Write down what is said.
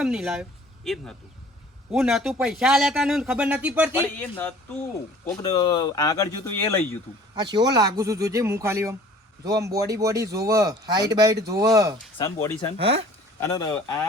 નહીં લાવ્યો? એ જ નતું. હું નતું, પૈસા આલ્યા તા ને ખબર નથી પડતી? પણ એ નતું, કોક આગળ જતું એ લઈ ગયું તું. આ શેવો લાગુ છું જોજે, હું ખાલી આમ જો, આમ બોડી બોડી જોવ, હાઈટ બાઈટ જોવ. સન બોડી સન. હા. અને આ.